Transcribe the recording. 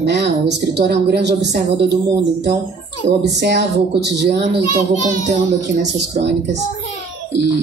Né? O escritor é um grande observador do mundo, então eu observo o cotidiano, então vou contando aqui nessas crônicas. E